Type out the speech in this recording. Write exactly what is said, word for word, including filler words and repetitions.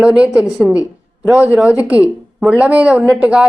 లోనే తెలిసింది. రోజు రోజుకి ముళ్ళ మీద ఉన్నట్టుగా.